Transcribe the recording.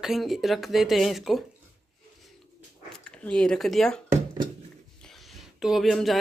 रख देते हैं इसको, ये रख दिया। तो अभी हम जा।